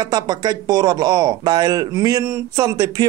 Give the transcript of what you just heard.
កាតព្វកិច្ចពលរដ្ឋល្អដែលមានសន្តិភាព។